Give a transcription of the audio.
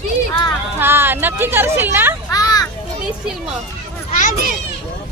हा, नक्की करशील ना? तू दिसशील मग.